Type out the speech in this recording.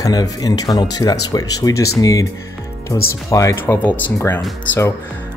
Kind of internal to that switch. So we just need to supply 12 volts and ground. So